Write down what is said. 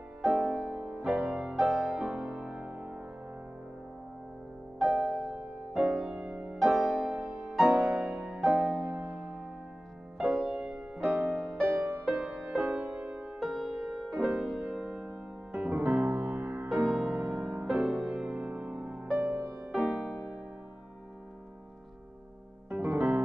(no speech)